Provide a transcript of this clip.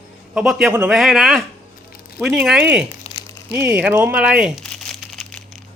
พ่อโบ๊ทเตรียมขนมไว้ให้นะ อุ้ยนี่ไง นี่ขนมอะไร